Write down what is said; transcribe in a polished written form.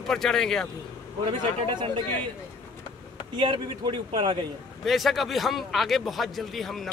ऊपर चढ़ेंगे अभी। और अभी सैटरडे संडे की टीआरपी भी थोड़ी ऊपर आ गई है। बेशक अभी हम आगे बहुत जल्दी हम।